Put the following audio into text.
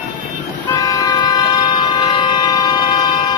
(no speech)